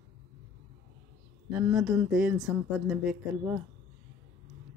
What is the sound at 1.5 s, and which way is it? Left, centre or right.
Speech, centre.